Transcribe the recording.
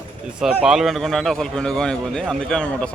పాలు పిండుకుంటా అంటే అసలు పిండుకోని ఉంది, అందుకే అనుకుంటా.